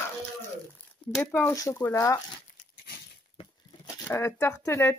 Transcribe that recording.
Des pains au chocolat. Tartelette.